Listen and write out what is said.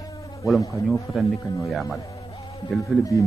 Wo lemu ka ɲoo fatandi, ka ɲoo yaamari. Ntelu fele bii.